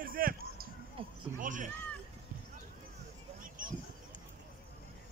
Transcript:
Може.